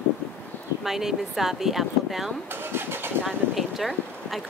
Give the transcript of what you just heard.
My name is Zavi Apfelbaum, and I'm a painter. I